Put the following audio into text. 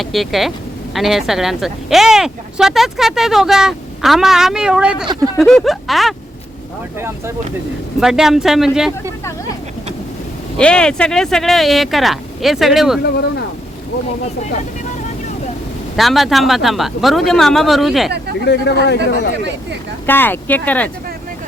Cake आहे आणि हे सगळ्यांचं. ए, स्वतःच खाताय दोघं. आम्ही एवढे. बर्थडे आमचा आहे म्हणजे. ए, सगळे सगळे हे करा, ए सगळे. थांबा थांबा थांबा, भरू दे मामा, भरू दे. इकडे इकडे बघा, इकडे बघा. काय केक करायचं?